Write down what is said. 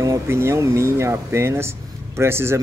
Uma opinião minha apenas, precisa.